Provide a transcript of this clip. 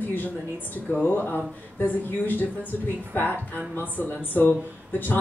Confusion that needs to go. There's a huge difference between fat and muscle, and so the chance.